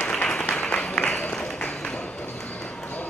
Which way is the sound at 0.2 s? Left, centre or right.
Centre.